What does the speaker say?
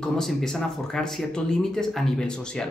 Cómo se empiezan a forjar ciertos límites a nivel social.